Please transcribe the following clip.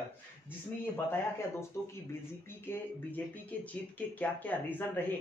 जिसमें ये बताया गया दोस्तों कि बीजेपी के जीत के क्या क्या रीजन रहे।